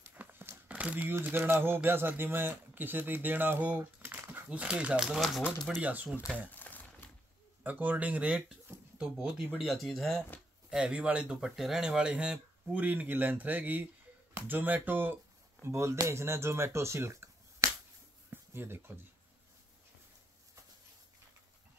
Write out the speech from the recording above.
खुद यूज करना हो, ब्याह शादी में किसी को देना हो, उसके हिसाब से भाई बहुत बढ़िया सूट है। अकॉर्डिंग रेट तो बहुत ही बढ़िया चीज़ है। हैवी वाले दुपट्टे रहने वाले हैं, पूरी इनकी लेंथ रहेगी। जोमेटो बोलते हैं इसने, जोमेटो सिल्क। ये देखो जी।